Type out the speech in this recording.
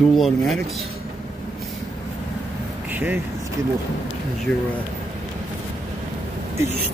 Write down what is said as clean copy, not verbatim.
Dual automatics. Okay, let's get a here's your